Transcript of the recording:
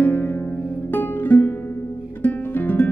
(no speech)